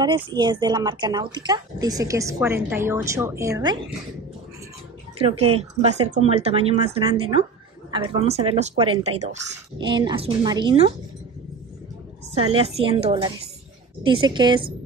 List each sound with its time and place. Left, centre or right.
0.0 s speech: centre
5.6 s speech: right
12.4 s speech: right